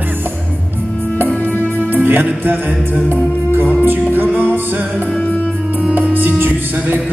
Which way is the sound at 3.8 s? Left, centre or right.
Right.